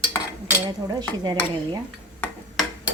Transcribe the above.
आता याला थोडं शिजायला ठेवूया.